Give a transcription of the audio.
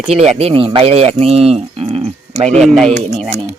ที่แรกนี่ นี่ใบแรกนี่ ใบแรกได้นี่ละนี่